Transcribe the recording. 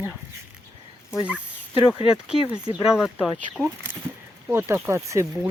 Ось з трьох рядків зібрала тачку. Отака цибуля.